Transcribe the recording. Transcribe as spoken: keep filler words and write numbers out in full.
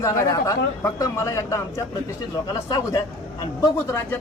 जाणार आहे आता. फक्त मला एकदा आमच्या प्रतिष्ठित लोकांना सांगू द्या आणि बघूच राज्यात.